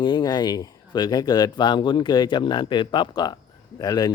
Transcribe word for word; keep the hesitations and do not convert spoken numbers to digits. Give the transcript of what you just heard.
นี้ไง ฝึกให้เกิดความคุ้นเคยชำนาญตื่นปั๊บก็เจริญ